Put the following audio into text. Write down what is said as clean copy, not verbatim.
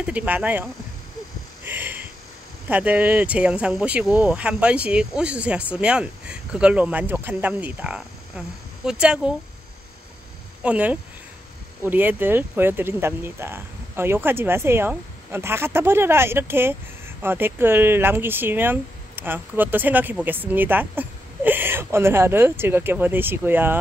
애들이 많아요. 다들 제 영상 보시고 한 번씩 웃으셨으면 그걸로 만족한답니다. 웃자고 오늘 우리 애들 보여드린답니다. 욕하지 마세요. 다 갖다 버려라 이렇게 댓글 남기시면 그것도 생각해 보겠습니다. 오늘 하루 즐겁게 보내시고요.